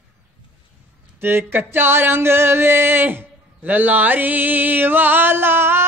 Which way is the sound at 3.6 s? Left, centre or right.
Right.